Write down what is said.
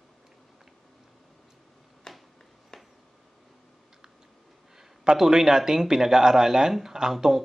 Patuloy nating pinag-aaralan ang tungkol